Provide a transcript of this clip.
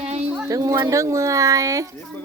เทิงม่วนเทิงเมื่อย